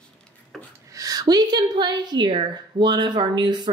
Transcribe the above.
We can play here, one of our new